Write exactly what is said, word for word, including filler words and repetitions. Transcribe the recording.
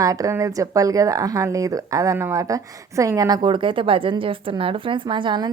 Matter అనేది చెప్పాలి కదా, ఆహా లేదు అదన్నమాట. సో ఇంకా నా కొడుకు అయితే భజన చేస్తున్నాడు. ఫ్రెండ్స్, మా ఛానల్.